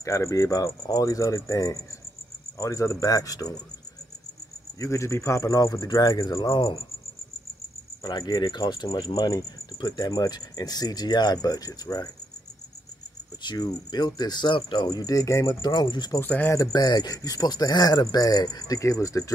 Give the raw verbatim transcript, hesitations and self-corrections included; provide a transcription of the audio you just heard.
Gotta be about all these other things, all these other backstories. You could just be popping off with the dragons alone. But I get it, costs too much money to put that much in C G I budgets, right? But you built this up, though. You did Game of Thrones. You're supposed to have the bag. You're supposed to have the bag to give us the